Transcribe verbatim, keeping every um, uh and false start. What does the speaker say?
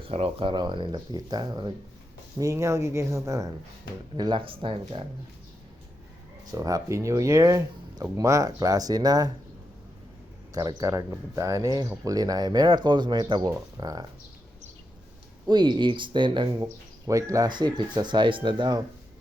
Karaw-karaw ani dapita. Mingaw gyud kay sa tanan. Relax time ka. So Happy New Year. Ugma, klase na. Karag-karag na punta ani. Hopefully na miracles mahitabo. Ah. Uy, i-extend ang way klase, pizza size na daw.